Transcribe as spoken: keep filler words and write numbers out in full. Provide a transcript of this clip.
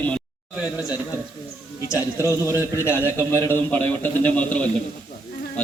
പേരുടെ ചരിത്രം. ഈ ചരിത്രം എന്ന് പറയുന്നത് എപ്പോഴും രാജാക്കന്മാരുടേതും പടയോട്ടത്തിന്റെ മാത്രമല്ലല്ലോ.